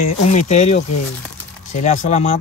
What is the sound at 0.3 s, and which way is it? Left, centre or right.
Speech, left.